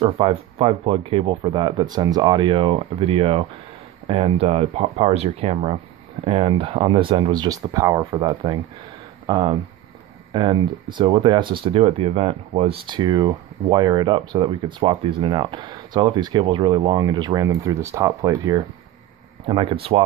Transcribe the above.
Or five plug cable for that that sends audio, video, and powers your camera. And on this end was just the power for that thing. And so what they asked us to do at the event was to wire it up so that we could swap these in and out. So I left these cables really long and just ran them through this top plate here. And I could swap.